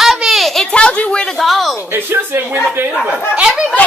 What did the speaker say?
Of it. It tells you where to go. It should have said went up there anyway. Everybody.